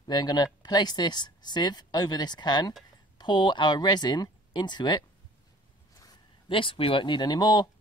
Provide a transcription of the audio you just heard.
We're then going to place this sieve over this can, pour our resin into it. This we won't need anymore.